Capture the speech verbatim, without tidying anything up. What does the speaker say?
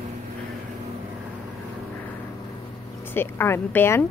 The armband.